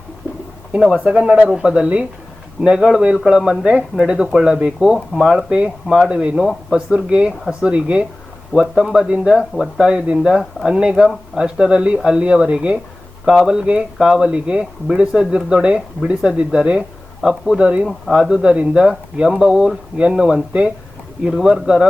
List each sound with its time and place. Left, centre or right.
0.7 s speech: centre
5.5 s speech: centre
6.7 s speech: centre
21.2 s speech: centre